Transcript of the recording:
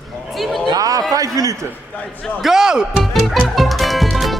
10 minuten. Ja, 5 minuten. Go!